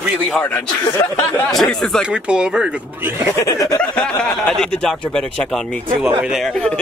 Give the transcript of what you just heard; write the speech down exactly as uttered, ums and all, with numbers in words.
Really hard on Jason. Jason's like, can we pull over? He goes, I think the doctor better check on me too while we're there.